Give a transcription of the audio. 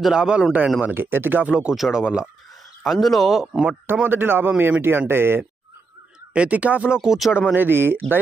లాభాలు ఉంటాయండి మనకి ఎతికాఫ్లో కూర్చోవడం వల్ల. అందులో మొట్టమొదటి లాభం ఏమిటి అంటే, ఎతికాఫ్లో కూర్చోవడం అనేది